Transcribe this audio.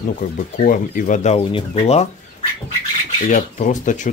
Ну, как бы корм и вода у них была. Я просто